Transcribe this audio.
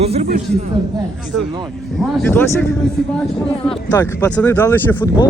Ну зроби ж. Зі мною. Відосик? Так, пацани дали ще футбол.